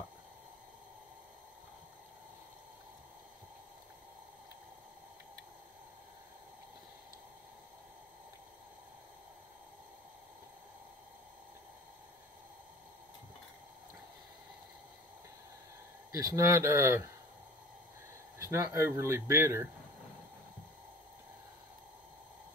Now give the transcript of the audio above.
It's not overly bitter.